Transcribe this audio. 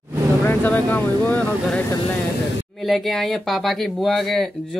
तो फ्रेंड्स सब काम हो गए और घर चल रहे हैं। फिर मम्मी लेके आई है पापा की बुआ के जो।